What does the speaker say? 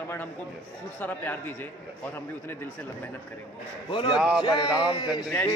हमको खूब सारा प्यार दीजिए और हम भी उतने दिल से मेहनत करेंगे। बोलो रामचंद्र।